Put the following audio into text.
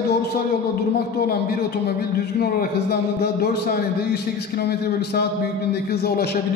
Doğrusal yolda durmakta olan bir otomobil düzgün olarak hızlandığında 4 saniyede 108 km/saat büyüklüğündeki hıza ulaşabiliyor.